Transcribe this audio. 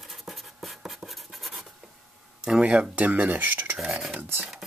And we have diminished triads.